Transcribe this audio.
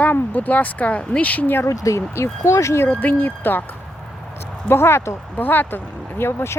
Вам, будь ласка, нищення родин. І в кожній родині так. Багато, багато. Я вибачаю.